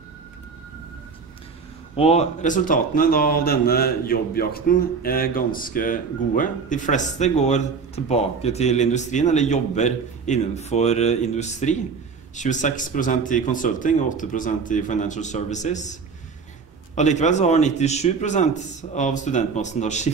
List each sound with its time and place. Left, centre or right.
2.0 s a man's voice: centre